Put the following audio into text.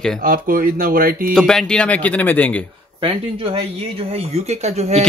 आपको इतना वैरायटी। तो पेंटीन हमें कितने में देंगे? पेंटीन जो है ये जो है यूके का जो है।